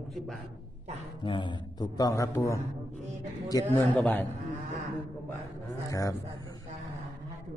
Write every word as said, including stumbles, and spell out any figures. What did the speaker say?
สิบบาท จ้ะ อ่าถูกต้องครับปู่ เจ็ดหมื่นกว่าบาท เจ็ดหมื่นกว่าบาทนะ ครับ สาธุสาธุ